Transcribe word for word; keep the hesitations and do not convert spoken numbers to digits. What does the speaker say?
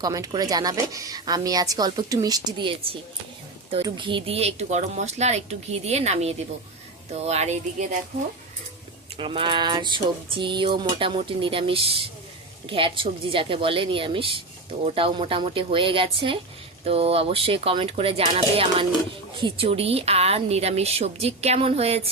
Comment করে জানাবে। আমি আজকে অল্প একটু মিষ্টি দিয়েছি, তো একটু ঘি দিয়ে, একটু গরম মশলা আর একটু ঘি দিয়ে নামিয়ে দেব। তো আর এদিকে দেখো আমার সবজিও মোটামুটি নিরামিষ, ঘ্যাট সবজি যাকে বলে নিরামিষ, তো ওটাও মোটামুটি হয়ে গেছে। তো অবশ্যই কমেন্ট করে জানাবে আমার খিচুড়ি আর নিরামিষ সবজি কেমন হয়েছে।